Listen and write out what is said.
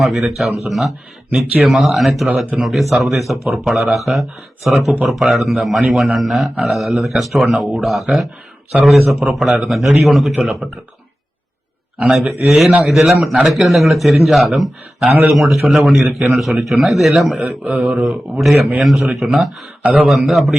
வீரச்சாவுன்னு சொன்னா நிச்சயமாக அனைத்துலகத்தினுடைய சர்வதேச பொறுப்பாளராக சிறப்பு பொறுப்பாளர் இருந்த மணிவண்ணன் அண்ணன் அல்லது கஸ்டோ அண்ணன் ஊடாக சர்வதேச பொறுப்பாளர் இருந்த நெடியோனுக்கு சொல்லப்பட்டிருக்கும். ஆனா இதெல்லாம் நடக்கிறதுங்களை தெரிஞ்சாலும் நாங்கள் இது உங்கள்கிட்ட சொல்ல வேண்டி இருக்கேன்னு சொல்லி சொன்னா இதெல்லாம் ஒரு விடயம். ஏன்னு சொல்லி சொன்னா அதை வந்து அப்படி.